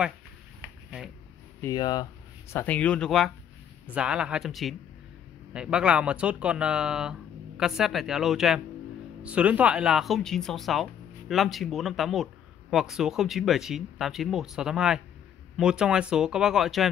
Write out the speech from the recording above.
Đấy, thì xả thanh lý luôn cho các bác. Giá là 290. Đấy, bác nào mà chốt con cassette này thì alo cho em. Số điện thoại là 0966 594 581 hoặc số 0979 891 682. Một trong hai số các bác gọi cho em.